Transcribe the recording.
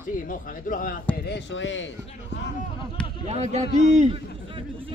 Sí, moja, que tú lo sabes hacer, eso es. ¡Ya, que a ti!